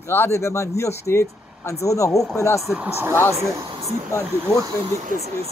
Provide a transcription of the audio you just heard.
Gerade wenn man hier steht, an so einer hochbelasteten Straße, sieht man, wie notwendig das ist.